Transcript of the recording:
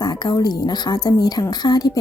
ษาเกาหลีนะคะ จะมีทั้งค่าที่เป็น